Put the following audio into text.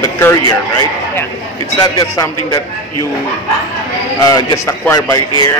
The courier, right? Yeah. It's not just something that you just acquire by air.